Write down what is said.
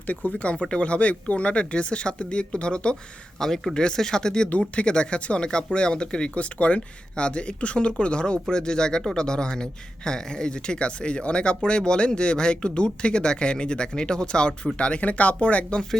খুবই কমফোর্টেবল হবে। একটু ওড়নাটা ড্রেসের সাথে দিয়ে একটু ধরো তো, আমি একটু ড্রেসের সাথে দিয়ে দূর থেকে দেখাচ্ছি। অনেক কাপড়ে আমাদেরকে রিকোয়েস্ট করেন যে একটু সুন্দর করে ধরো, উপরের যে জায়গাটা ওটা ধরা হয় নাই। হ্যাঁ, এই যে ঠিক আছে। এই যে অনেক কাপড়েই বলেন যে ভাই একটু দূর থেকে দেখায়। এই যে দেখেন, এটা হচ্ছে আউটফিট। আর এখানে কাপড় একদম ফ্রি।